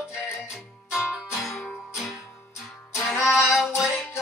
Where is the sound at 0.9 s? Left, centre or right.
Centre.